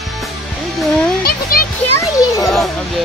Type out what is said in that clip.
It's gonna kill you. I'm dead.